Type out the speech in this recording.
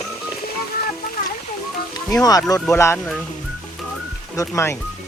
มีหอดรถโบราณเลย รถใหม่